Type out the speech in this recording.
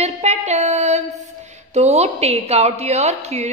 Patterns. तो take out your.